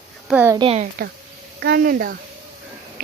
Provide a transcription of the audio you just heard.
പേടിയാണ് കേട്ടോ. കാണുന്നുണ്ടോ?